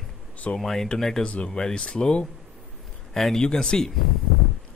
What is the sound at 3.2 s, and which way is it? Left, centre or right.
Speech, centre.